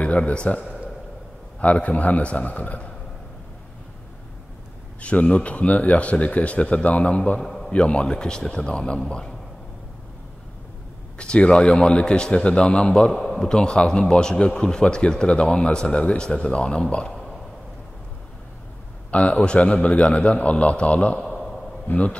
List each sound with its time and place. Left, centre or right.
0.0 s a man's voice: left
5.0 s a man's voice: left
7.4 s a sound: centre
7.7 s a man's voice: left
11.1 s a man's voice: centre
13.1 s a man's voice: centre
13.5 s a man's voice: centre
19.0 s a man's voice: left
21.2 s a sound: centre
21.8 s a man's voice: left